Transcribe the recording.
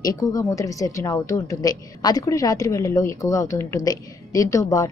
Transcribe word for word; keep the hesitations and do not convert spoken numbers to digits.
ఎక్కువగా మూత్ర విసర్జన అవుతూ ఉంటుంది. అది కూడా రాత్రి వేళల్లో ఎక్కువగా అవుతూ ఉంటుంది. దీంతో.